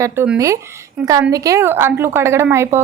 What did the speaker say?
ఉంది. ఇంకా అందుకే అంట్లు కడగడం.